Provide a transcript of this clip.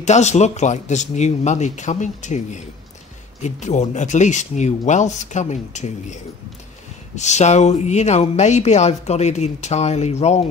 It does look like there's new money coming to you, or at least new wealth coming to you. So, you know, maybe I've got it entirely wrong.